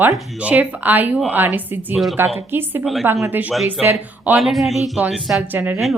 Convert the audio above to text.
Chef আইও আনিস জিওরগাকাকিস এবং বাংলাদেশ গ্রিসের honorary consul general.